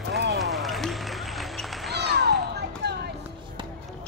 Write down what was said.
Oh my gosh!